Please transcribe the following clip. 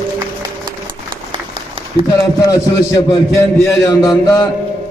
Bir taraftan açılış yaparken diğer yandan da